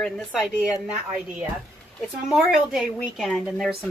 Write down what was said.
And this idea and that idea. It's Memorial Day weekend and there's some